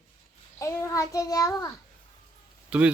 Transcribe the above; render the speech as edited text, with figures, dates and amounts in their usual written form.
এই হাতে যাওয়া। তুমি।